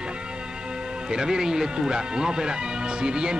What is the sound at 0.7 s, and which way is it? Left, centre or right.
Speech, right.